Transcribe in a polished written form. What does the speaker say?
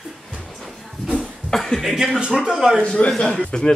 Er geht mit Schulter rein. Wir sind jetzt